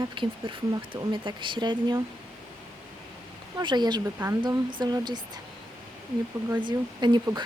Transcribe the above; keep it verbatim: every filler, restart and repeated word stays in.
Jabłkiem w perfumach to umie tak średnio. Może jeżby pandą Zoologist nie pogodził, e, nie pogodził.